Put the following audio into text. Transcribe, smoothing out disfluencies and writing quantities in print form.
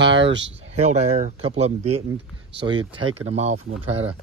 Tires held air, a couple of them didn't, so he had taken them off. I'm gonna try to